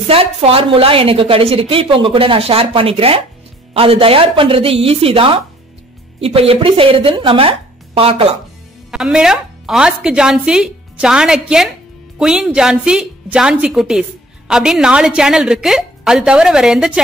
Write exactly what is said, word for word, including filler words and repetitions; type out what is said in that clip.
Exact formula எனக்கு கிடைச்சிருக்கு. இப்போ உங்க கூட நான் ஷேர் பண்ணிக்கிறேன். அது தயார் பண்றது ஈஸி தான். இப்ப எப்படி செய்யறதுன்னு நம்ம பார்க்கலாம். நம்மிடம் ஆஸ்க் ஜான்சி, சாணக்கியன், குயின் ஜான்சி, ஜான்சி குட்டீஸ் அப்படின்னு நாலு சேனல் இருக்கு. அது தவிர வேற எந்த